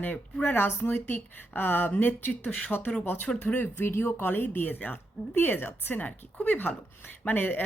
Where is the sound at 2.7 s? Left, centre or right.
Left.